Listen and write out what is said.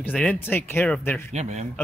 Because they didn't take care of their Yeah, man.